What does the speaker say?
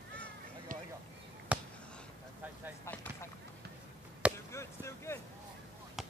I go, I go. Tight, tight, tight, tight. Still good, still good.